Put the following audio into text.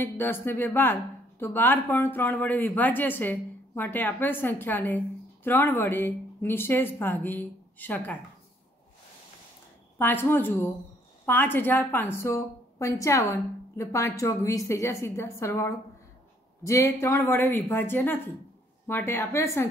1, 10 ને 2 12, તો 12 પણ 3 વડે વિભાજ્ય છે, માટે આપેલ સંખ્યાને 3 વડે નિશેષ ભાગી શકાય. પાંચમો જુઓ, 5555 એટલે 5 ચોક 20 થઈ જાય સીધા સરવાળો, જે 3 વડે વિભાજ્ય નથી, માટે આપેલ સંખ્યા.